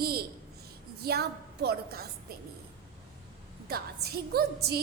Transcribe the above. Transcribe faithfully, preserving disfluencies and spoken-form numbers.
ইয়া বড় কাস্তে নিয়ে। গাছে গো যে।